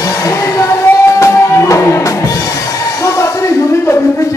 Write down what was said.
In the name. Number three, you need to be rich.